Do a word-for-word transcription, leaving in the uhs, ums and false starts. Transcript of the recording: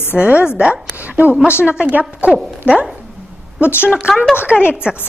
Да, ну, mana shunaqa gap ko'pda. Вот shuni qandoq korreksiya qilsa?